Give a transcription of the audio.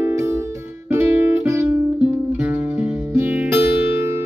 (no speech)